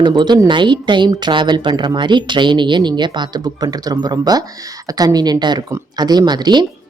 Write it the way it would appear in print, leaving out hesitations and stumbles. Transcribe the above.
பண்ணும்போது night time travel பண்ணுற மாதிரி ட்ரெயினையே நீங்கள் பார்த்து புக் பண்ணுறது ரொம்ப ரொம்ப கன்வீனியண்ட்டாக இருக்கும். அதே மாதிரி.